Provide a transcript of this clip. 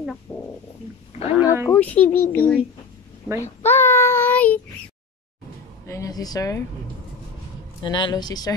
Naku. Ano ko si Bibi. Bye. Bye! Ayan na si sir. Nanalo si sir.